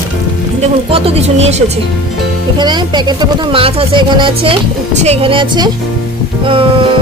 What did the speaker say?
দেখুন কত কিছু নিয়ে এসেছে। এখানে প্যাকেটটা কোথাও মাছ আছে, এখানে আছে উচ্ছে, এখানে আছে।